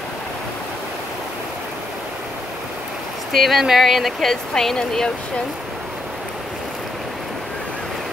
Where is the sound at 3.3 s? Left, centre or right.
Centre.